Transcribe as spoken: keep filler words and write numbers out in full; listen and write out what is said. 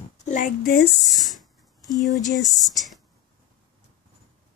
Like this, you just.